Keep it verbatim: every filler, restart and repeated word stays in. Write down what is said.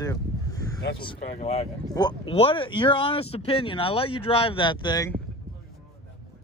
That's what's cracking. What, what your honest opinion? I let you drive that thing.